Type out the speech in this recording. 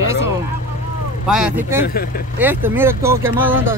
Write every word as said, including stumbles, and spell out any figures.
Eso. Vaya, así que este, mire todo quemado anda.